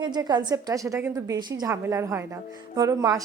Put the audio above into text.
এর যে কনসেপ্টটা সেটা কিন্তু বেশি ঝামেলার হয় না। ধরো মাস।